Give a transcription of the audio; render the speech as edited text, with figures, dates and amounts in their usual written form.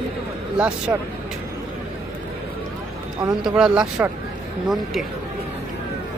Last shot, অনন্তপুরার last shot Nonte.